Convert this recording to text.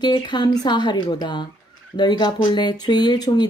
감사하리로다. 너희가 본래 죄의 종이.